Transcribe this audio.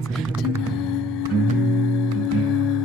Tonight.